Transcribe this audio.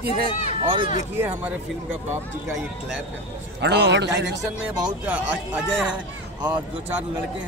है। और देखिए हमारे फिल्म का बाप जी का ये क्लैप है। डायरेक्शन में बहुत अजय है और दो चार लड़के हैं।